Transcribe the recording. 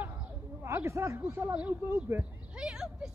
Xagga saraarka ku soo laabay ube ube. Haye.